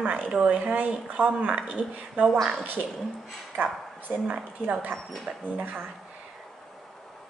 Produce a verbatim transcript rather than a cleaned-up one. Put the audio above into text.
ไหมโดยให้คล่อมไหมระหว่างเข็มกับเส้นไหมที่เราถักอยู่แบบนี้นะคะ